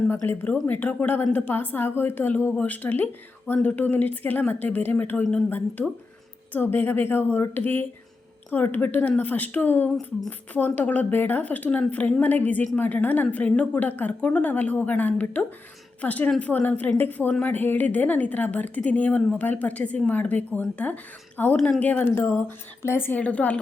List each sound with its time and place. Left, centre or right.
0.7 s a woman's voice: centre